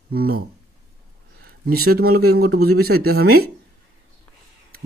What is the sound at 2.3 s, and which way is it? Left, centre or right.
Speech, right.